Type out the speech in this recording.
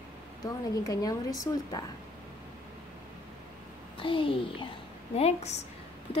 Ito ang naging kanyang resulta. Okay. Next, punta